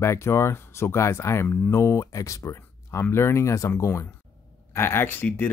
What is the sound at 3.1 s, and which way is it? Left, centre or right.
Speech, left.